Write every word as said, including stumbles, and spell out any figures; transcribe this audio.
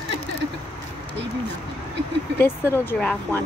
They do nothing. This little giraffe wants